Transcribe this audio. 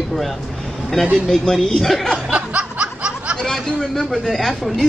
Around, and I didn't make money either. But I do remember that Afro.